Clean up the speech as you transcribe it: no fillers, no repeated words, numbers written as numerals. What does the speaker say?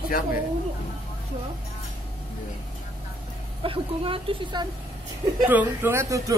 Siap ya? Iya. Uga ngadu sisan. Dong, dong.